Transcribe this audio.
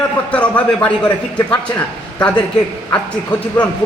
নিরাপত্তার অভাবে বাড়ি ঘরে ফিরতে পারছে না, তাদেরকে আর্থিক ক্ষতিপূরণ।